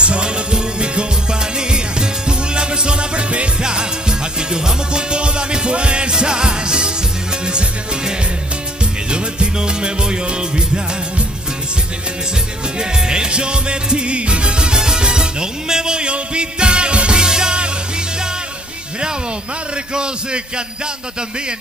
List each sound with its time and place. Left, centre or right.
0.0 s music: right
3.6 s music: right
12.7 s music: right
19.9 s music: right